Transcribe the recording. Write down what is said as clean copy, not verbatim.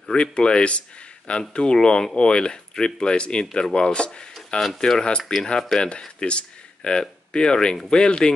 replace and too long oil replace intervals, and there has been happened this bearing welding.